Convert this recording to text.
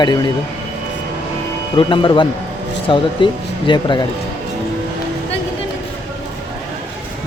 ಗಾಡಿ ನೋಡಿ ಇದು. ರೂಟ್ ನಂಬರ್ 1, ಸವದತ್ತಿ ವಿಜಯಪುರ ಗಾಡಿ.